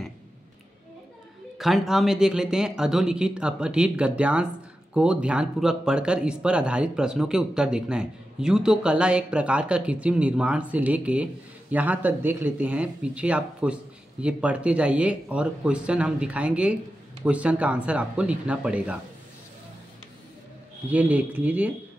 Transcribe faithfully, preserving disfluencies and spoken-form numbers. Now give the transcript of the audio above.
खंड अ में देख लेते हैं, अधोलिखित अपठित गद्यांश को ध्यानपूर्वक पढ़कर इस पर आधारित प्रश्नों के उत्तर देखना है। यूँ तो कला एक प्रकार का कृत्रिम निर्माण से लेके यहाँ तक देख लेते हैं। पीछे आप ये पढ़ते जाइए और क्वेश्चन हम दिखाएंगे, क्वेश्चन का आंसर आपको लिखना पड़ेगा। ये लिख लीजिए।